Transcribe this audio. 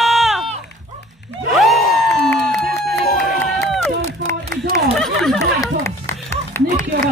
Bästa resultatet so far idag i Bergtoss. Snyggt jobbat.